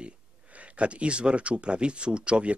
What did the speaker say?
Kad izvrću pravicu čovjeku.